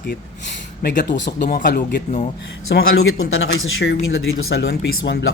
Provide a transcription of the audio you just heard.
May gatusok do mga kalugit, no? So mga kalugit, punta na kayo sa Sherwin Ladrido Salon, Phase 1 Block.